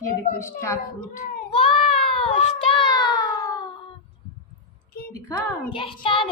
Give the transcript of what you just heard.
ये देखो star fruit. वाह, स्टार दिखा। क्या स्टार।